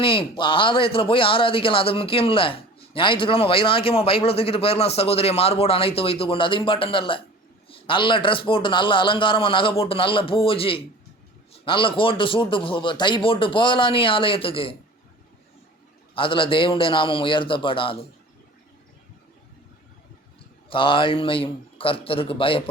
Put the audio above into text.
நீ ஆலயத்தில் போய் ஆராதிக்கலாம், அது முக்கியம் இல்லை. ஞாயிற்றுக்கிழமை வைராக்கியமாக பைபிளை தூக்கிட்டு போயிடலாம் சகோதரியை, மார்போடு அணைத்து வைத்து கொண்டு, அது இம்பார்ட்டன்ட் அல்ல. நல்ல ட்ரெஸ் போட்டு, நல்ல அலங்காரமாக நகை போட்டு, நல்ல பூ வச்சு, நல்ல கோட்டு சூட்டு டை போட்டு போகலாம் நீ ஆலயத்துக்கு. அதில் தேவனுடைய நாமம் உயர்த்தப்படாது. தாழ்மையும் கர்த்தருக்கு பயப்பட.